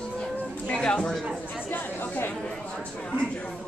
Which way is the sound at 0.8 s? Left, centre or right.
Centre.